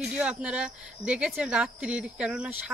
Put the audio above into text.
Video আপনারা দেখেছেন রাত্রির, কেননা।